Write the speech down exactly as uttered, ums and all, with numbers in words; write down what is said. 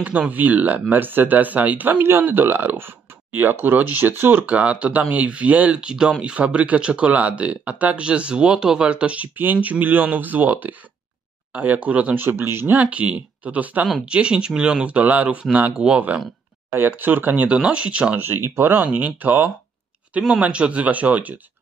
Piękną willę, Mercedesa i dwa miliony dolarów. Jak urodzi się córka, to dam jej wielki dom i fabrykę czekolady, a także złoto o wartości pięciu milionów złotych. A jak urodzą się bliźniaki, to dostaną dziesięć milionów dolarów na głowę. A jak córka nie donosi ciąży i poroni, to... W tym momencie odzywa się ojciec.